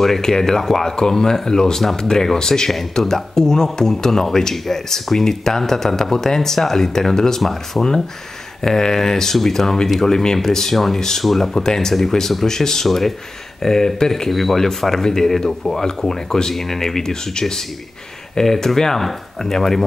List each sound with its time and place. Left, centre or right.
0.0 s speech: centre
0.9 s speech: left
2.7 s speech: centre
3.3 s speech: centre
11.2 s speech: centre
12.8 s speech: centre
14.3 s speech: centre